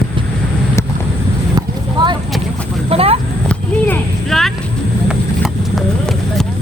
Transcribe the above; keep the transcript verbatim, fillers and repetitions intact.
ไป ไปแล้ว นี่แน่ ร้อน